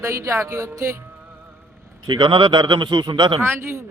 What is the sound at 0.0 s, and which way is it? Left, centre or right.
Music, right.